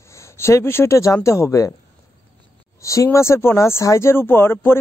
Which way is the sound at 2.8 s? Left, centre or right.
Left.